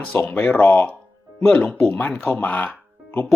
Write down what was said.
สงฆ์ไว้รอ เมื่อหลวงปู่มั่นเข้ามาหลวงปู่